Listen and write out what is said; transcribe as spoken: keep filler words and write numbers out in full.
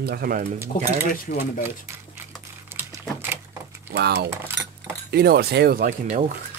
That's a moment. Cookie Crisp you on about. Wow. You know what cereal's like in milk.